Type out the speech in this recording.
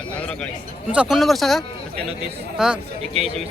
तुमचा phone number सांगा. 97 30 81.